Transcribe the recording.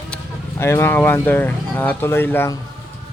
Ay mga ka-wonder, tuloy lang.